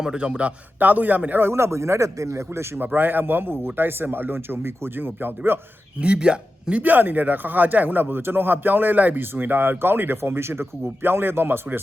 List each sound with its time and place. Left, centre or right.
0.0 s a man's voice: centre
1.5 s speech: right
6.0 s speech: centre; by 11.8 s right